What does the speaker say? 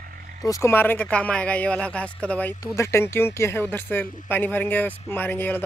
तो उसको मारने का काम आएगा ये वाला घास का दवाई। तो उधर टंकी उंकी है, उधर से पानी भरेंगे, मारेंगे ये वाला।